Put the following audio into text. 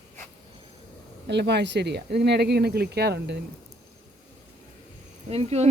നല്ല പാഴ്ചെടിയാണ്. ഇതിങ്ങനെ ഇടയ്ക്ക് ഇങ്ങനെ കിളിക്കാറുണ്ട് ഇതിന്. എനിക്ക് തോന്നുന്നു.